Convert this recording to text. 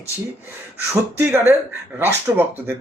সত্যিকারের রাষ্ট্রভক্তদের।